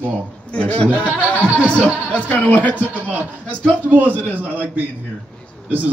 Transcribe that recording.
Small, actually. So that's kind of why I took them off. As comfortable as it is, I like being here. This is